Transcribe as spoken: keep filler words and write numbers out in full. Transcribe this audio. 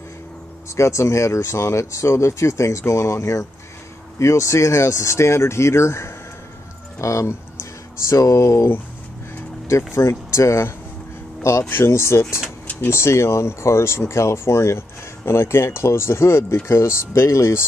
It's got some headers on it, so there are a few things going on here. You'll see it has a standard heater. Um, so different uh, options that you see on cars from California. And I can't close the hood because Bailey's